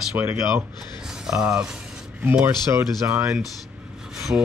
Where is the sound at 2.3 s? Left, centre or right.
Right.